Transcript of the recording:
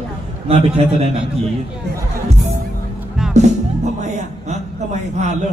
น่าไป cast แสดงหนังผี ทำไมอ่ะ ฮะ ทำไม พลาดเรื่อง